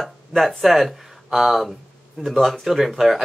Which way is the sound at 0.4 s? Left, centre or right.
Centre.